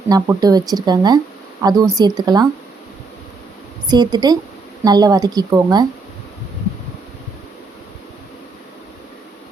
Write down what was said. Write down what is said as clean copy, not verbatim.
நான் புட்டு வச்சுருக்கேங்க, அதுவும் சேர்த்துக்கலாம். சேர்த்துட்டு நல்லா வதக்கிக்கோங்க.